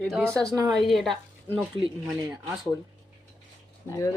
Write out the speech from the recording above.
বিশ্বাস না হয় যে এটা নকলি, মানে আসল।